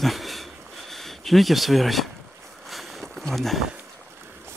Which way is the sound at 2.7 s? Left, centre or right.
Centre.